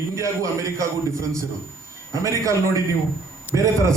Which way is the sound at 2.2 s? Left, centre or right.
Right.